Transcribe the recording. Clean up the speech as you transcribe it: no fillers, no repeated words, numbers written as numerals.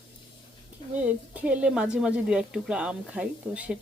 খেলে মাঝে মাঝে দু এক টুকরা আম খাই, তো সেটা।